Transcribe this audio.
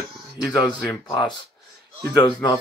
He does the impossible. He does nothing.